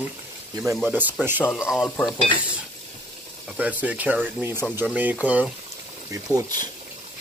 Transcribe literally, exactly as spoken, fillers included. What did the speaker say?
You remember the special all-purpose, as I say, carrot meat from Jamaica. We put